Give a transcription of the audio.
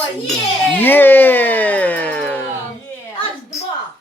Є! Аж два.